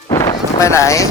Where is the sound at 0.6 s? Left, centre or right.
Left.